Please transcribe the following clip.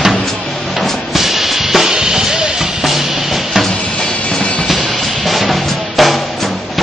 (no speech)